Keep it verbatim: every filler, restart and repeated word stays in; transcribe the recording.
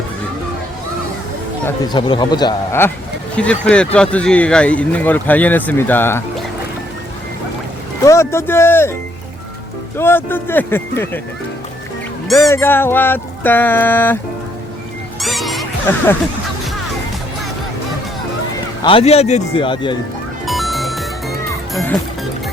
뚜아뚜지 잡으러 가보자. 키즈풀에 뚜아뚜지가 있는 걸 발견했습니다. 뚜아뚜지! 뚜아뚜지! 내가 왔다. 아디 아디 해주세요. 아디 아디.